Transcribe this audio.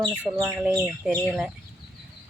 ஒன்று சொல்லுவாங்களே, தெரியலை.